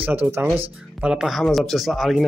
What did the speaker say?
Eslatib o'tamiz, palapan hamma zapchastlar original.